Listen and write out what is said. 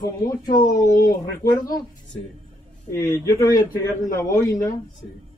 Con muchos recuerdos. Sí. Yo te voy a entregar una boina. Sí.